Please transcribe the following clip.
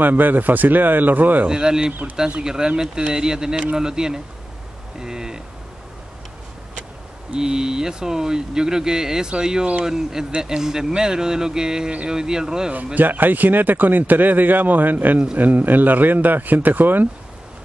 En vez de facilidades en los rodeos. De darle la importancia que realmente debería tener, no lo tiene. Y eso, yo creo que eso ha ido en desmedro de lo que es hoy día el rodeo. Ya, ¿hay jinetes con interés, digamos, en la rienda, gente joven?